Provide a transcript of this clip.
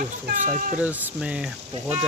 दोस्तों साइप्रस में बहुत।